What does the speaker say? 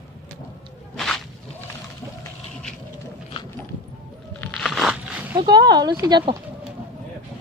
Oh, kok Lucy jatuh.